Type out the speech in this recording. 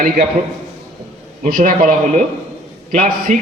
তালিকা ঘোষণা করা হলো। ক্লাস 6।